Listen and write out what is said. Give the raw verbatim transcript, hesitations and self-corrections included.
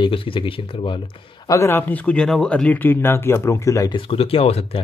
उसकी सक्शन करवा लो। अगर आपने इसको जो है ना वो अर्ली ट्रीट ना किया ब्रोंकियोलाइटिस को, तो क्या हो सकता है?